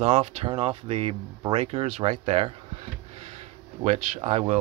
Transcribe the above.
Off, turn off the breakers right there, which I will.